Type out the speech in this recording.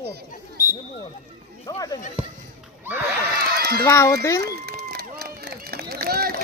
Не можна. Давай, Даня. 2-1.